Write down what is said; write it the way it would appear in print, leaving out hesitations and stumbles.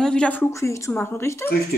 Wieder flugfähig zu machen, richtig? Richtig.